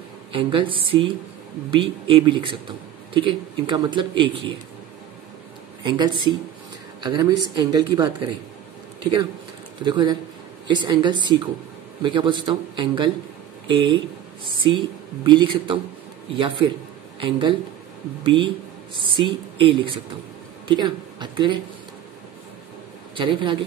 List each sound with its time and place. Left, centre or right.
0.3 s a man's voice: centre
5.9 s a man's voice: centre
9.8 s a man's voice: centre
23.1 s a man's voice: centre